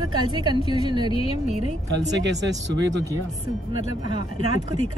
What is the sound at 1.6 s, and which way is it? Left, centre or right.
Speech, right.